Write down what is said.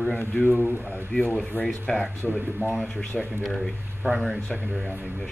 We're going to do a deal with Racepak so they can monitor secondary, primary and secondary on the ignition.